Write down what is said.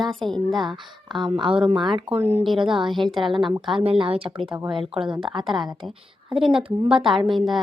ದುರಾಸೆಯಿಂದ ಅವರು ಮಾಡ್ಕೊಂಡಿರೋದು ಹೇಳ್ತಾರಲ್ಲ, ನಮ್ಮ ಕಾಲ ಮೇಲೆ ನಾವೇ ಚಪ್ಪಡಿ ಎಳ್ಕೊಳ್ಳೋದು ಅಂತ, ಆ ಥರ ಆಗುತ್ತೆ. ಅದರಿಂದ ತುಂಬ ತಾಳ್ಮೆಯಿಂದ.